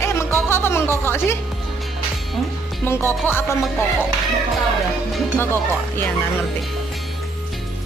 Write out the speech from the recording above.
Mengkoko apa mengkokok sih? Mengkoko apa mengkokok? Mengkokok, ya nggak ngerti.